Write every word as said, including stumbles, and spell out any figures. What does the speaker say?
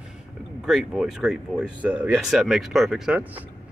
Great voice, great voice. Uh, yes, that makes perfect sense.